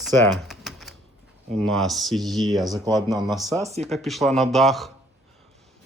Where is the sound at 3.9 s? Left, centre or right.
Centre.